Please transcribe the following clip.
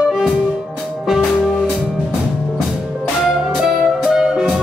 (no speech)